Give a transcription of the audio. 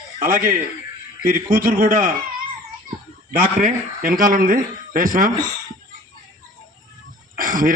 అలాగే వీరి కూతురు కూడా డాక్టరే, వెనకాల ఉంది రేష్మ.